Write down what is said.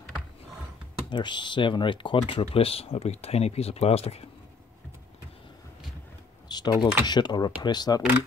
There's 7 or 8 quid to replace that wee tiny piece of plastic. Still doesn't shit, I'll replace that wee